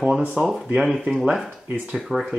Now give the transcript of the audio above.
Corners solved. The only thing left is to correctly